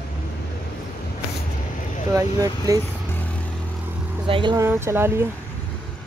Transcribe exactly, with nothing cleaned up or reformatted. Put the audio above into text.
तो guys wait please, तो cycle हमने चला ली है।